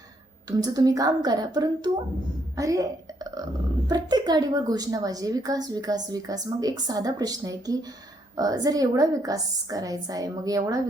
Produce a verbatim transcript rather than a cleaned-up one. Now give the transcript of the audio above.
तुमचं तुम्ही काम करा, परंतु अरे, प्रत्येक गाडीवर घोषणाबाजी, विकास विकास विकास. मग एक साधा प्रश्न आहे की जर एवढा विकास करायचा आहे, मग एवढा.